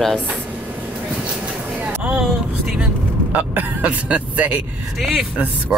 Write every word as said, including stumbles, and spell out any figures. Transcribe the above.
Us. Oh, Steven. Oh, I was gonna say. Steve! The squirrel.